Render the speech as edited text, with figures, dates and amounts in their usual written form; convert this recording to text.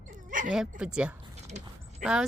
예쁘죠?